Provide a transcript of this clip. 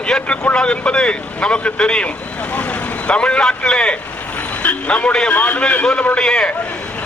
ஏற்றுக்கொள்ளாது என்பது நமக்கு தெரியும். தமிழ்நாட்டிலே நம்முடைய மாண்புமிகு முதல்வருடைய.